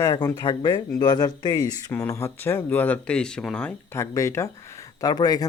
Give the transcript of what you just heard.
এখন থাকবে 2023 মনে হচ্ছে, 2023 মনে হয় থাকবে এটা। তারপরে এখান।